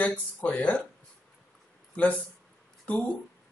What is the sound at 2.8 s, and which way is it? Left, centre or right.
Speech, centre.